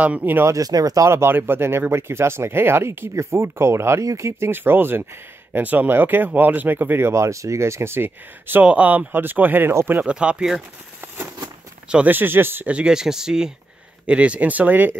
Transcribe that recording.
You know, I just never thought about it, but then everybody keeps asking, like, hey, how do you keep your food cold? How do you keep things frozen? And so I'm like, okay, well, I'll just make a video about it so you guys can see. So I'll just go ahead and open up the top here. So this is just, as you guys can see, it is insulated.